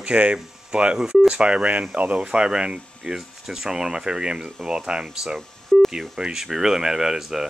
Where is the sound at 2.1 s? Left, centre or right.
Right.